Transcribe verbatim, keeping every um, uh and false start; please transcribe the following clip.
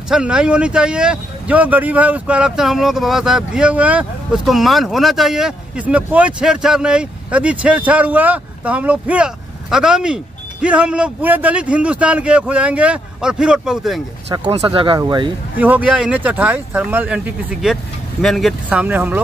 आरक्षण नहीं होनी चाहिए। जो गरीब है उसको आरक्षण हम लोगों को बाबा साहब दिए हुए हैं, उसको मान होना चाहिए। इसमें कोई छेड़छाड़ नहीं। यदि छेड़छाड़ हुआ तो हम लोग फिर आगामी फिर हम लोग पूरे दलित हिंदुस्तान के एक हो जाएंगे और फिर रोड पर उतरेंगे। अच्छा, कौन सा जगह हुआ ये? ये हो गया एन एच अट्ठाईस thermal N T P C gate, main gate के सामने हम लोग।